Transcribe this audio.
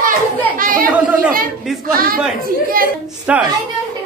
No, no, no. Disqualified. Start.